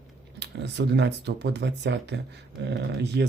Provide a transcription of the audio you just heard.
З 11 по 20 є.